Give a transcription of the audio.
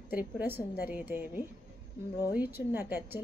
Tripura Sundari Devi మ్రోయుచున్న Gajjela.